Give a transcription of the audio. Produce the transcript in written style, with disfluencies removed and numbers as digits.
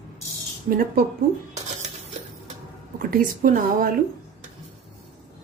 మినప్పప్పు, 1 tea spoon ఆవాలు.